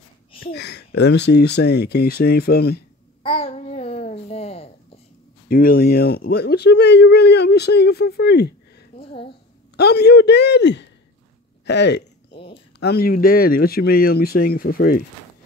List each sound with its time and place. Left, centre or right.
0.4 s speech: left
3.3 s babbling: left
5.5 s speech: left
8.9 s speech: left
9.8 s speech: left
11.6 s a sound: left
12.8 s speech: left